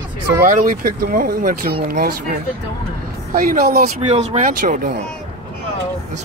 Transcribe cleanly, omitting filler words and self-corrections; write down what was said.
So why do we pick the one we went to when Los Rios? The donuts. How you know Los Rios Rancho don't? Oh. This